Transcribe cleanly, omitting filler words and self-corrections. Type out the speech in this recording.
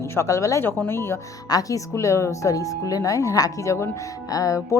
সকালবেলায় যখন ওই আখি স্কুলে, সরি স্কুলে নয়, আখি যখন।